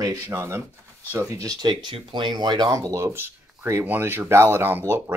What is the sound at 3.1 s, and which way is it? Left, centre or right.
Speech, right.